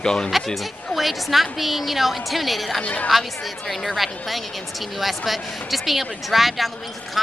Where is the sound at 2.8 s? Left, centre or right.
Left.